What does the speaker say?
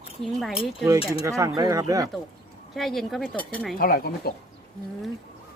ทิ้งไว้จน เคยกินก็สั่งได้ครับเด้อ ไม่ตกแช่เย็นก็ไม่ตกใช่ไหม เท่าไหร่ก็ไม่ตก อืม